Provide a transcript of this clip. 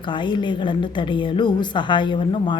ಕಾಯಿಲೆಗಳನ್ನು ತಡೆಯಲು ಸಹಾಯವನ್ನು.